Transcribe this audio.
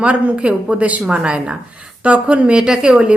তোমার মুখে উপদেশ মানায় না। তখন মেয়েটাকে অলি।